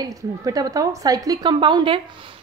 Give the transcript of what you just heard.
बेटा बताओ, cyclic compound है।